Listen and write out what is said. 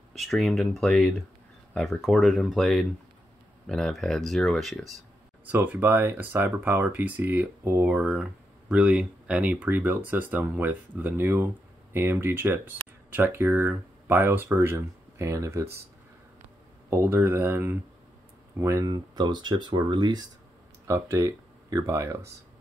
Streamed and played, I've recorded and played, and I've had zero issues. So if you buy a CyberPowerPC or really any pre-built system with the new AMD chips, check your BIOS version, and if it's older than when those chips were released, update your BIOS.